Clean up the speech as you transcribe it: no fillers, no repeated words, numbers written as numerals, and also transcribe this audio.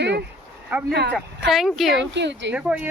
अब ले जा। Thank you. Thank you ji. देखो ये।